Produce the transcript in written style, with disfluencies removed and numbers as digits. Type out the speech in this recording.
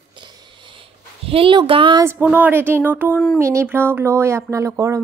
Hello' guys, পুনৰ এটি নতুন মিনি ভ্লগ লৈ আপোনালোকৰ।